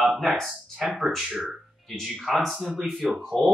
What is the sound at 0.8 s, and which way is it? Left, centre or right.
Speech, centre.